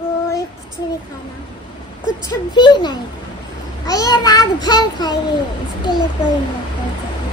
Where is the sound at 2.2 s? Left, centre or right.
Centre.